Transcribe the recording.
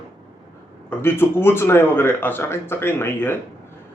अगदी चुकवूच नाही वगैरे अशा टाईपचं काही नाही आहे.